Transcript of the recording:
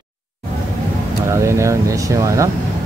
ဒါလေးနည်းနည်းရှင်းပါနော်။